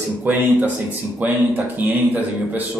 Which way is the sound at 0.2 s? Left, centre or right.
Right.